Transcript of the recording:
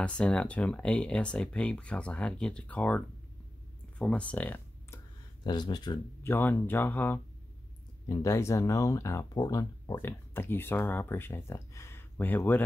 I sent out to him ASAP because I had to get the card for my set. That is Mr. John Jaha in Days Unknown out of Portland, Oregon. Thank you, sir. I appreciate that. We have Wood.